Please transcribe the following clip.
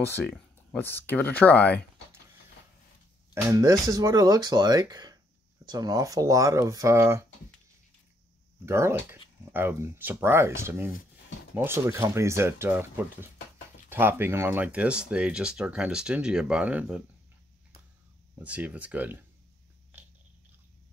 We'll see. Let's give it a try. And this is what it looks like. It's an awful lot of garlic. I'm surprised. I mean, most of the companies that put topping on like this, they just are kind of stingy about it, but let's see if it's good.